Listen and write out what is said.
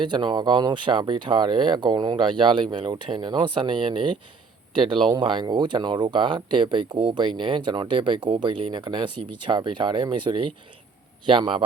ကျွန်တော်အကောင်းဆုံးရှာပေးထားတယ်အကုန်လုံးဒါရလိမ့်မယ်လို့ထင်တယ်နော်12ရက်နေ့တစ်တလုံးပိုင်းကိုကျွန်တော်တို့က1ပိတ်9ပိတ်နဲ့ကျွန်တော်1ပိတ်9ပိတ်လေးနဲ့ကနန်းစီပြီးချပေးထားတယ်မိတ်ဆွေတွေရမှာပါ။